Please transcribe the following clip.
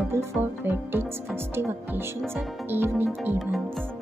For weddings, festive occasions and evening events.